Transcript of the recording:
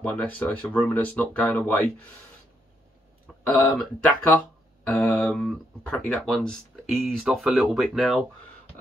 One, so it's a rumour that's not going away. Daka, apparently that one's eased off a little bit now.